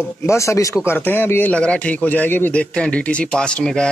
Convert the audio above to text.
बस अब इसको करते हैं, अभी ये लग रहा है ठीक हो जाएगी। अभी देखते हैं, DTC past में गया।